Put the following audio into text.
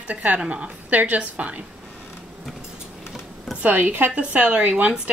To cut them off. They're just fine. So you cut the celery one